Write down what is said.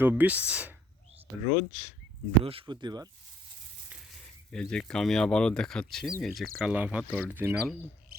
24 রোজ বৃহস্পতিবার। এই যে আমি আবারও দেখাচ্ছি, এই যে কালাভাত অরিজিনাল।